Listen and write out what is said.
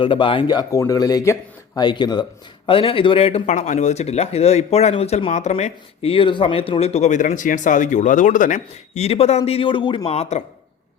Bank അക്കൗണ്ടുകളിലേക്ക് അയക്കുന്നത്. അതിന് ഇതുവരെയായിട്ടും പണം അനുവദിച്ചിട്ടില്ല. ഇത് ഇപ്പോഴനുവദിച്ചാൽ മാത്രമേ ഈ ഒരു സമയത്തിനുള്ളിൽ തുക വിതരണം ചെയ്യാൻ സാധിക്കുകയുള്ളൂ. അതുകൊണ്ട് തന്നെ 20-ാം തീയതിയോടുകൂടി മാത്രം.